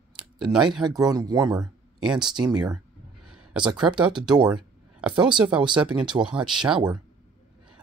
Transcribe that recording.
The night had grown warmer and steamier. As I crept out the door, I felt as if I was stepping into a hot shower.